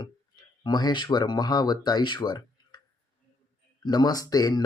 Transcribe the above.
મહેશ્વર, મહા વત્તા ઈશ્વર. નમસ્તે.